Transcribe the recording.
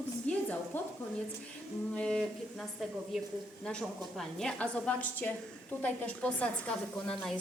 Zwiedzał pod koniec XV wieku naszą kopalnię, a zobaczcie, tutaj też posadzka wykonana jest.